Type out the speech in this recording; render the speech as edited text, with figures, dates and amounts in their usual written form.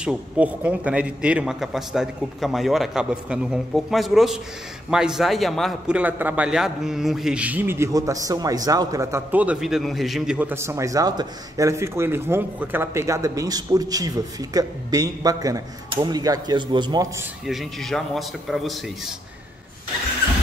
Por conta, né, de ter uma capacidade cúbica maior, acaba ficando um ronco um pouco mais grosso, mas a Yamaha, por ela trabalhar num regime de rotação mais alta, ela está toda a vida num regime de rotação mais alta, ela fica com aquele ronco, com aquela pegada bem esportiva, fica bem bacana. Vamos ligar aqui as duas motos e a gente já mostra para vocês.